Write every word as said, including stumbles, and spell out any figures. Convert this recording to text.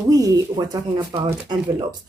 We were talking about envelopes.